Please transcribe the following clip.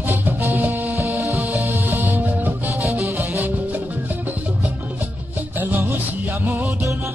Elɔ̃ wo si amewo ɖona.